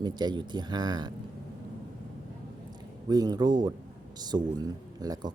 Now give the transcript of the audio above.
มีใจอยู่ที่ 5 วิ่งรูด 0 และก็